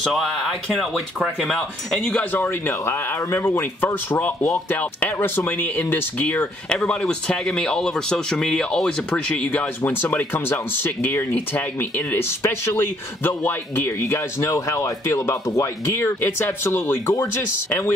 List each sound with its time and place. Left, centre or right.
0.0 s speech: centre
2.3 s speech: left
2.8 s speech: left
6.7 s speech: centre